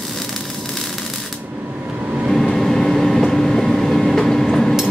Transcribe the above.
(no speech)